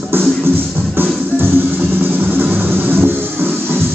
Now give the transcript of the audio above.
(no speech)